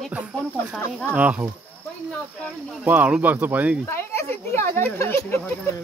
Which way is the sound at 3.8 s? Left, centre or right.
Left.